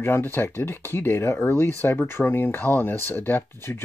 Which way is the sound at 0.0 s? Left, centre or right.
Left.